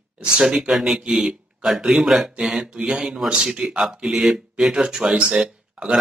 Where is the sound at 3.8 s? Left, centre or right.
Centre.